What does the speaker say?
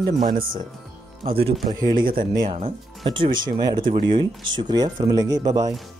മനസ്സ് അതൊരു പ്രഹേളിക തന്നെയാണ്. മറ്റൊരു വിഷയവുമായി അടുത്ത വീഡിയോയിൽ. ശുക്രിയ. ഫിർമിലെങ്കിൽ ബൈ.